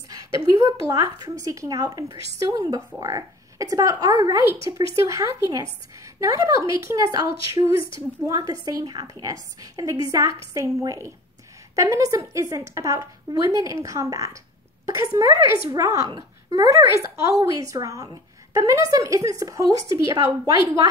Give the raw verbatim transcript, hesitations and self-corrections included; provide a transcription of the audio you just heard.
that we were blocked from seeking out and pursuing before. It's about our right to pursue happiness, not about making us all choose to want the same happiness in the exact same way. Feminism isn't about women in combat, because murder is wrong. Murder is always wrong. Feminism isn't supposed to be about whitewashing.